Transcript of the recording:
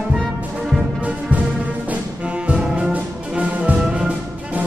(no speech)